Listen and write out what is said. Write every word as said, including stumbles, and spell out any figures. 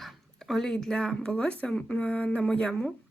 Олій для волосся на моєму.